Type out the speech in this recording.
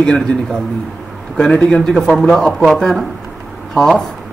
Energy निकालनी है। तो काइनेटिक एनर्जी का फॉर्मूला आपको आता है ना, हाफ।